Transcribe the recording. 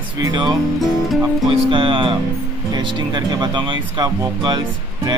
इस वीडियो आपको इसका टेस्टिंग करके बताऊंगा, इसका वोकल्स,